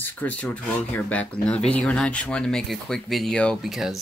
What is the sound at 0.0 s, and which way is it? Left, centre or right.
Speech, left.